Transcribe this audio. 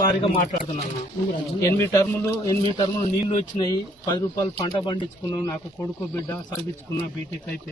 వారిగా మాట్లాడుతున్నాను. 8 టర్ములు నీళ్లు వచ్చినాయి. 10 రూపాయలు పంట పండించుకున్నాం. నాకు కొడుకు బిడ్డ చదివించుకున్నా, బీటెక్ అయిపోయింది.